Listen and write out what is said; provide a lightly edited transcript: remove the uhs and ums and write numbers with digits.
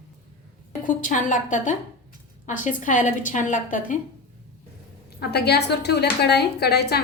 खूप छान लागतात, असेच खायला बी छान लागतात हे. आता गॅसवर ठेवल्या कढाई. कढाई.